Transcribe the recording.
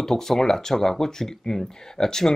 독성을 낮춰가고 치명.